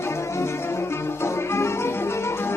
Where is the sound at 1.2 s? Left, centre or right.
Left.